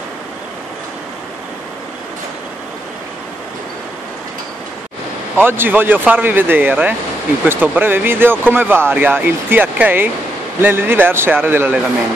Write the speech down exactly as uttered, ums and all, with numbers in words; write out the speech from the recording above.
Oggi voglio farvi vedere in questo breve video come varia il T H E nelle diverse aree dell'allevamento.